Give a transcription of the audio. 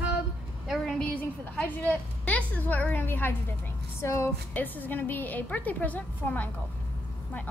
Tub that we're going to be using for the hydrodip. This is what we're going to be hydrodipping. So this is going to be a birthday present for my uncle.